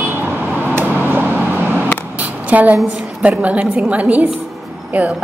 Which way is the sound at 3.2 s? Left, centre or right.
Right.